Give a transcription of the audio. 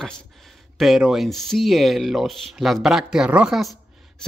Pero en sí las brácteas rojas.